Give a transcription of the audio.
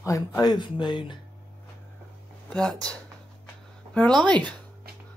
I'm over the moon that they're alive.